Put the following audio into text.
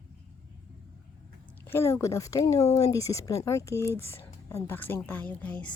Hello, good afternoon. This is Plant Orchids. Unboxing tayo, guys.